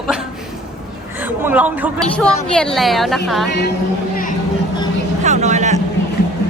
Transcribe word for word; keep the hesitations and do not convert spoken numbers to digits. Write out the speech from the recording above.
มึงลองทุกช่วงเย็นแล้วนะคะ แถวน้อยแหละ